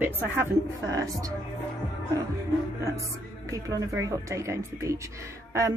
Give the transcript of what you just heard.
Bits I haven't first. Oh, that's people on a very hot day going to the beach.